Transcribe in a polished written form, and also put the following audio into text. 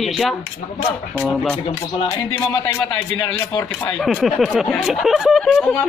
Siya. Oo ba? Ay, hindi mamatay-matay, binaril na 45.